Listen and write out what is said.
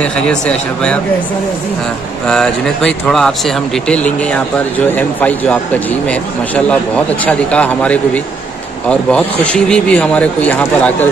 खैरियत से अशरफ भाई आप? जुनैद भाई, थोड़ा आपसे हम डिटेल लेंगे यहाँ पर जो M5 जो आपका जिम है, माशाल्लाह बहुत अच्छा दिखा हमारे को भी और बहुत खुशी भी हमारे को यहाँ पर आकर।